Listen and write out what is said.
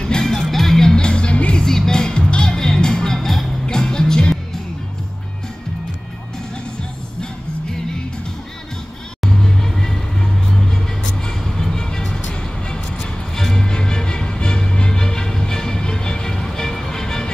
In the bag, and there's an easy bake oven. The back of the chimney. That's not skinny.